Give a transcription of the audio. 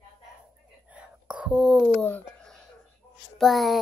Cool. But.